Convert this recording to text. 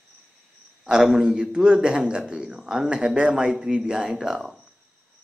අරමුණින් යුතුව දැහැන්ගත වෙනවා. අන්න හැබෑ මෛත්‍රී ධ්‍යානයට ආවා.